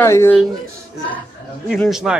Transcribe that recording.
English nice.